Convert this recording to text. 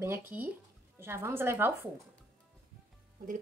Bem aqui, já vamos levar ao fogo. Quando ele